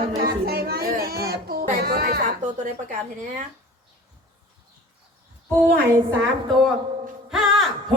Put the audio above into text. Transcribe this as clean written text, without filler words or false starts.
ใส่ไว้แน่ปู ใส่ตัวไหนสามตัวตัวใดประกาศให้แน่ ปูให้สามตัว5